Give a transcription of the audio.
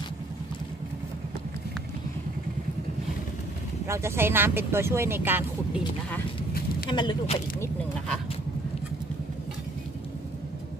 เราจะใช้น้ำเป็นตัวช่วยในการขุดดินนะคะ ให้มันลึกลงไปอีกนิดนึงนะคะ